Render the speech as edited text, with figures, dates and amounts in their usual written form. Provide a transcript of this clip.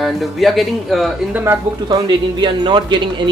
And we are getting in the MacBook 2018, we are not getting any